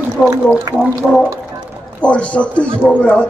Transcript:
को लोग काम करो और 36 को।